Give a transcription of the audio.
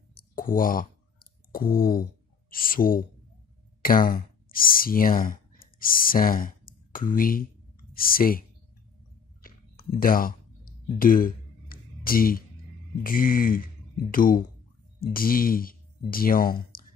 Quoi, cou, sou, quin, sien, sin, qui, c'est. Da, de, di, du, do, di, dian.